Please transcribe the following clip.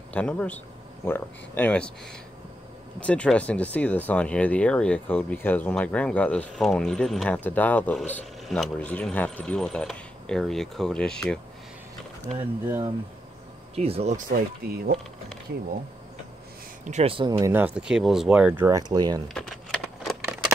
10 numbers? Whatever. Anyways, it's interesting to see this on here, the area code, because when my gram got this phone, you didn't have to dial those numbers. You didn't have to deal with that area code issue. And, geez, it looks like the cable. Interestingly enough, the cable is wired directly in.